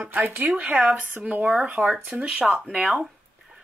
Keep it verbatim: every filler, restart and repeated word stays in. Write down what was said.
I do have some more hearts in the shop now.